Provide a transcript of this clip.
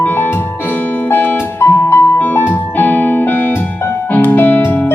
(no speech)